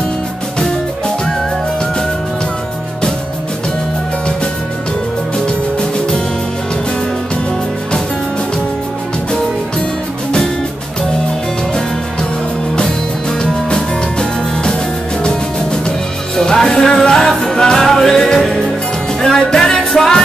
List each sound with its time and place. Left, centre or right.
5.8 s music: centre
13.4 s music: left
16.3 s music: centre